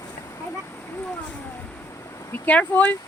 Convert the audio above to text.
Be careful.